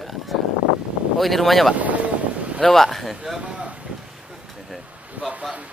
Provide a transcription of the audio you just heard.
Oh, ini rumahnya, Pak. Halo, Pak. Ya, Pak. Bapak.